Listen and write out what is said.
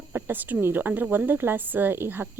ಪಟ್ಟಷ್ಟು ನೀರು, ಅಂದರೆ ಒಂದು ಗ್ಲಾಸ್ ಈಗ ಅಕ್ಕಿ.